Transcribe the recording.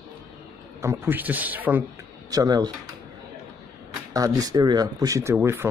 And push this front channel at this area, push it away from.